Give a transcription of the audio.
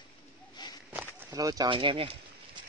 Hello, chào anh em nhé.